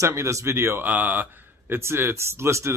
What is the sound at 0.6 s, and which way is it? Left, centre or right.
Speech, right.